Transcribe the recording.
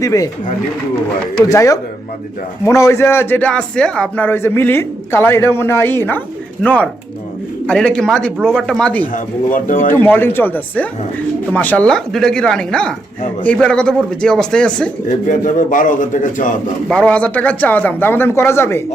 দিবে। হ্যাঁ, ডিম দিব ভাই। তো যাই হোক, মাদিটা। মনে হয় যে যেটা আছে আপনার ওই যে মিলি কালার, এটা মনে হয় না নর, আর এটা কি মাদি? ব্লোবারটা মাদি। হ্যাঁ, ব্লোবারটা। একটু মল্ডিং চলতেছে। তো মাশাল্লাহ, দুইটা কি রানিং না? হ্যাঁ ভাই। এই পেয়ারটা কত পড়বে যে অবস্থায় আছে? এই পেয়ারটা হবে 12,000 টাকা চাওয়া দাম। 12,000 টাকা চাওয়া দাম, দামাদামি করা যাবে?